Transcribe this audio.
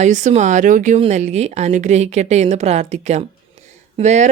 ആയുസ്സും ആരോഗ്യവും നൽകി അനുഗ്രഹിക്കട്ടെ എന്ന് പ്രാർത്ഥിക്കാം. വേറെ.